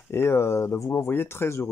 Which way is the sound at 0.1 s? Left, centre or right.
Left.